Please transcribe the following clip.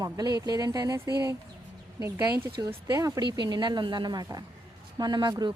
మొగ్గలు వేయట్లేదంటే అనేసి నిగ్గాయించి చూస్తే అప్పుడు ఈ పిండి నల్లి ఉందన్నమాట. మొన్న మా గ్రూప్.